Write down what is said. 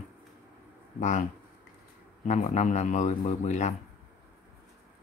Bằng 5 cộng 5 là 10, 10, 15.